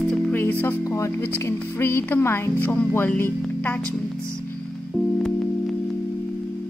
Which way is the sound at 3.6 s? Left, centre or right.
Left.